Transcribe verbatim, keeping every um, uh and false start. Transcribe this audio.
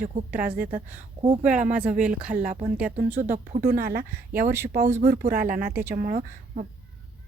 खूप त्रास देतात. खूप वेळा माझा वेल खाल्ला, पण त्यातून सुद्धा फुटून आला. यावर्षी पाऊस भरपूर आला ना, त्याच्यामुळं.